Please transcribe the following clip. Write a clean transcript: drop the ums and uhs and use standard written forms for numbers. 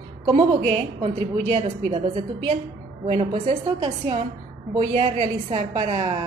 ¿Cómo Vogué contribuye a los cuidados de tu piel? Bueno, pues esta ocasión voy a realizar para